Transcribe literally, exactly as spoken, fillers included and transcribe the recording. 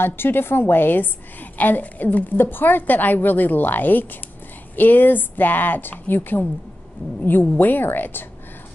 Uh, two different ways. And the part that I really like is that you can you wear it.